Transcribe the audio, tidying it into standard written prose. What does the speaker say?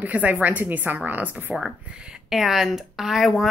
Because I've rented Nissan Muranos before. And I want